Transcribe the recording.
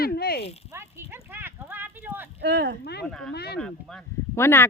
เว้ย ว่าขี้คันคากก็ว่าไปโลด เออ มัน กุมาร หัวหน้า